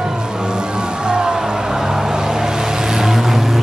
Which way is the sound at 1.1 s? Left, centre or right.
Right.